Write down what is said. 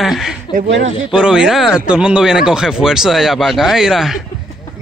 Es bueno así. Pero mira, todo el mundo viene con refuerzo de allá para acá, mira.